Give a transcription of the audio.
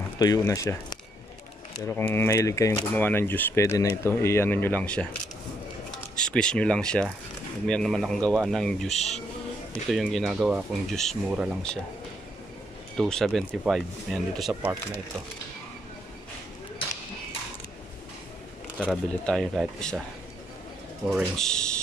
Tuyo na siya. Pero kung mahilig kayong gumawa ng juice, pwede na ito. I-ano nyo lang siya. Squeeze nyo lang siya. Meron naman akong gawaan ng juice. Ito yung ginagawa kong juice. Mura lang siya. 275. Ayan, dito sa park na ito. Tara, bili tayo kahit isa. Orange.